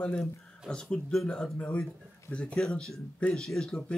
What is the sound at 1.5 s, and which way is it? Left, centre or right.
Speech, centre.